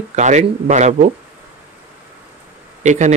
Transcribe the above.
Current বাড়াবো। এখানে।